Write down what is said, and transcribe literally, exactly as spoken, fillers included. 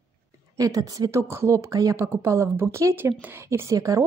Этот цветок хлопка я покупала в букете, и все коробки.